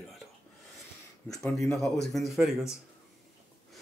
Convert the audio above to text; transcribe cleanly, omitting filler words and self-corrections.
Alter. Bin gespannt, wie die nachher aussieht, wenn sie fertig ist.